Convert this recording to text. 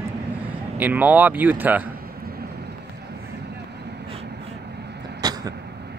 In Moab, Utah.